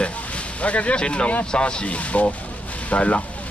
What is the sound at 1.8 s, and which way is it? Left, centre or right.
Speech, left.